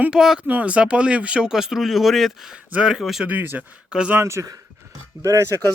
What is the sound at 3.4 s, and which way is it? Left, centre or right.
Speech, right.